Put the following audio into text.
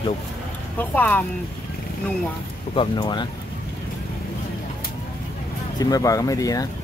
ลูก เพื่อความ นัว ผู้กอบนัวนะ ชิมบ่อยๆก็ไม่ดีนะ